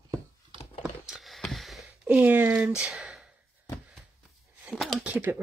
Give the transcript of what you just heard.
And I think I'll keep it.